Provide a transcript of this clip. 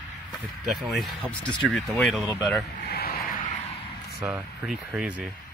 It definitely helps distribute the weight a little better. It's pretty crazy.